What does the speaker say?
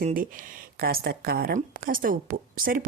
కాస్త కారం, కాస్త ఉప్పు.